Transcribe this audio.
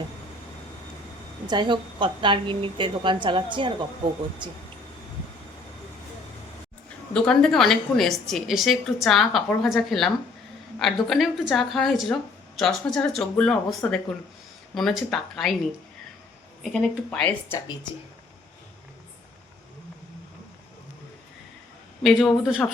যাই হোক, কর্তার গিন্নিতে দোকান চালাচ্ছি আর গপ্পও করছি। দোকান থেকে অনেকক্ষণ এসছি, এসে একটু চা পাঁপড় ভাজা খেলাম। আর দোকানে একটু চা খাওয়া হয়েছিল। চশমা ছাড়া চোখগুলোর অবস্থা দেখুন, মনে হচ্ছে তাকাইনি। এখানে একটু পায়েস চাপিয়েছি। মেজবাবু তো সব।